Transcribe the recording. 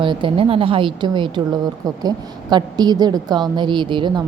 അതുപോലെ തന്നെ നല്ല ഹൈറ്റും വെയിറ്റും ഉള്ളവർക്കൊക്കെ കട്ട് ചെയ്തെടുക്കാവുന്ന രീതിയിൽ.